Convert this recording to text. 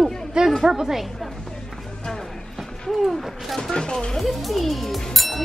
There's a purple thing. Ooh, so purple. Look at these.